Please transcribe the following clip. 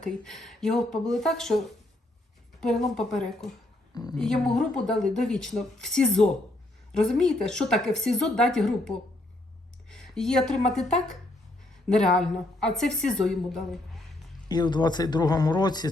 Його побили так, що перелом попереку. І йому групу дали довічно в СІЗО. Розумієте, що таке в СІЗО дати групу? Її отримати так нереально, а це в СІЗО йому дали. І в 22-му році.